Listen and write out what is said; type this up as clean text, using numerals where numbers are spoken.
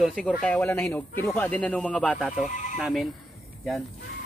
Siguro kaya wala na hinog, kinukuha din na ng mga bata to namin. Yan.